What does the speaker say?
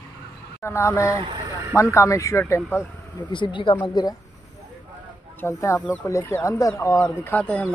का नाम है मनकामेश्वर टेम्पल, जो कि शिव जी का मंदिर है। चलते हैं आप लोग को लेके अंदर और दिखाते हैं।